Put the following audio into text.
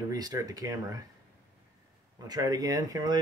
To restart the camera. Want to try it again, camera lady?